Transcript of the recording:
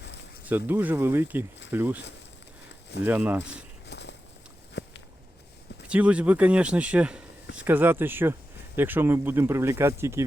Це дуже великий плюс для нас. Хотілося б, звісно, ще сказати, що якщо ми будемо привлікати тільки